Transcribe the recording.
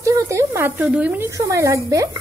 হতে মাত্র 2 মিনিট সময় লাগবে।